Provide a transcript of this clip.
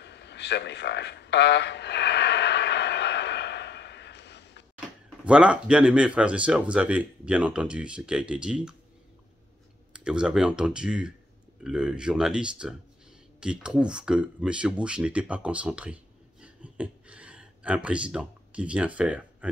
75. Voilà, bien-aimés frères et sœurs, vous avez bien entendu ce qui a été dit. Et vous avez entendu le journaliste qui trouve que M. Bush n'était pas concentré. Un président qui vient faire un